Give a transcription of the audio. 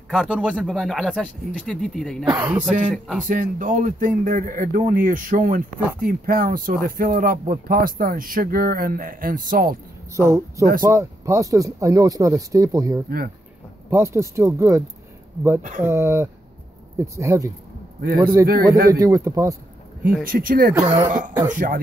Karton wezn bibe, على أساس tiştê dî tê de ne. He's saying the only thing they're doing here is showing 15 pounds, so they fill it up with pasta and sugar and salt. So pasta's, I know it's not a staple here. Yeah. Pasta's still good, but it's heavy. Yeah, it's very heavy. What do they do with the pasta? Hîn çi lê dikin ew şe'rî?